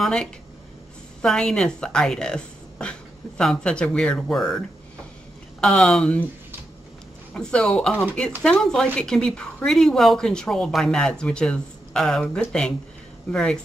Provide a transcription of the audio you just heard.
Chronic sinusitis. It sounds such a weird word. So it sounds like it can be pretty well controlled by meds, which is a good thing. I'm very